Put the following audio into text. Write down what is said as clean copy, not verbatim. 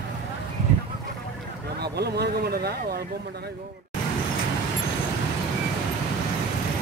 మా పనులు మానుకోమంటారా, వాళ్ళు పోమంటారా? ఇది.